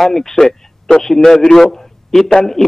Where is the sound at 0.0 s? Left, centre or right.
Centre.